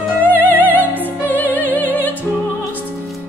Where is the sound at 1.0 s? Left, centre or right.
Left.